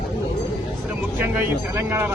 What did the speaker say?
సరే, ముఖ్యంగా ఈ తెలంగాణ.